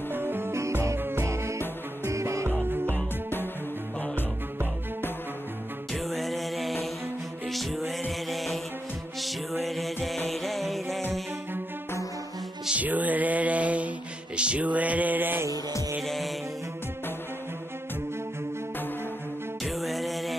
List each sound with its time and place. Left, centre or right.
0.1 s music: right
0.9 s music: right
2.6 s music: right
5.9 s music: centre
12.6 s music: right
16.0 s music: centre
19.6 s music: centre